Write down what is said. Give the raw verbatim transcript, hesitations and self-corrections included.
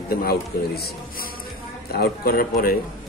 একদম আউট করে দিচ্ছি। আউট করার পরে।